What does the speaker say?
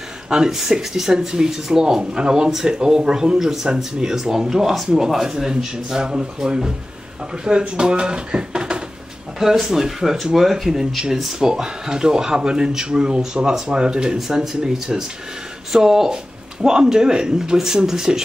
And it's 60 centimetres long, and I want it over 100 centimetres long. Don't ask me what that is in inches, I haven't a clue. I personally prefer to work in inches, but I don't have an inch rule, so that's why I did it in centimetres. So what I'm doing with Simply Stitch